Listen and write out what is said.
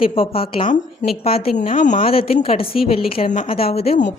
இப்போ பார்க்கலாம். இன்றைக்கி பார்த்தீங்கன்னா மாதத்தின் கடைசி வெள்ளிக்கிழமை, அதாவது